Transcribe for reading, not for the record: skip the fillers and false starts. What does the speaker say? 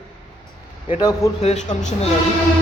এটাও full fresh কন্ডিশনের গাড়ি।